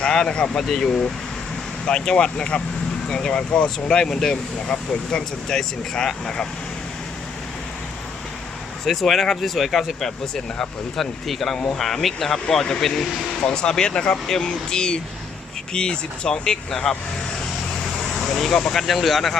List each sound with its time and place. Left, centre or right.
0.0 s speech: centre
1.9 s speech: centre
8.8 s speech: centre
18.0 s speech: centre